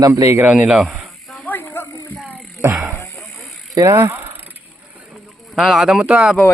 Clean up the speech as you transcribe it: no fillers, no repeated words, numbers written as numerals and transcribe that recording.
Ng playground nila, oh. Sino? Lakatan mo to ah.